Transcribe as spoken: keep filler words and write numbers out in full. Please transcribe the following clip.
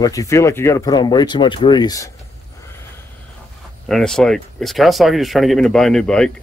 Like you feel like you got to put on way too much grease. And it's like, is Kawasaki just trying to get me to buy a new bike?